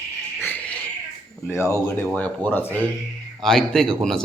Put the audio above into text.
लय अवघड आहे वया पोराचं. ऐकतंय का कोणाचं?